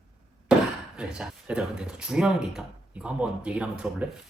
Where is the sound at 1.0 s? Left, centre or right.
Centre.